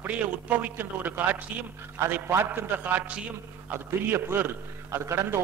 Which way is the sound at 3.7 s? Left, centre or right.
Right.